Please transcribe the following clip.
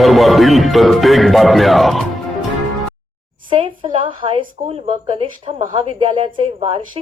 विदर्भातील प्रत्येक बातम्या. सैफला हायस्कूल व कनिष्ठ महाविद्यालयाचे वार्षिक.